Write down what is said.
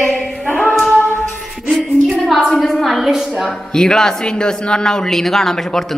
എനിക്ക് glass Windows നല്ല ഇഷ്ടമാണ്. ഈ ഗ്ലാസ് വിൻഡോസ് എന്ന് പറഞ്ഞാൽ ഉള്ളിൽ നിന്ന് കാണാം, പക്ഷെ പുറത്തുനിന്ന്.